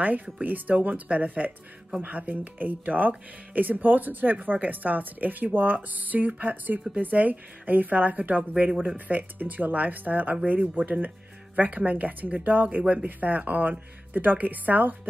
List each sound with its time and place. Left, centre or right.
0.0 s speech: right